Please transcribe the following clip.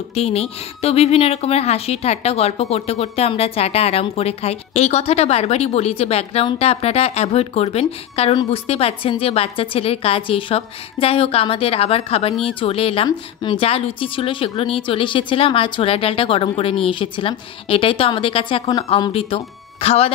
সত্যিই নেই। তো বিভিন্ন রকমের হাসি ঠাট্টা গল্প করতে করতে আমরা চাটা আরাম করে খাই। এই কথাটা বারবারই বলি যে ব্যাকগ্রাউন্ডটা আপনারা অ্যাভয়েড করবেন, কারণ বুঝতে পারছেন যে বাচ্চা ছেলের কাজ এইসব। যাই হোক, আমাদের আবার খাবার নিয়ে চলে এলাম। যা লুচি ছিল সেগুলো নিয়ে চলে এসেছিলাম, আর ছোলার ডালটা গরম করে নিয়ে এসেছিলাম। এটাই তো আমাদের কাছে এখন অমৃত। খাওয়া।